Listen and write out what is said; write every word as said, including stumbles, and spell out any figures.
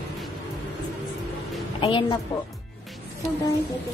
Ayan na po. So guys, ito.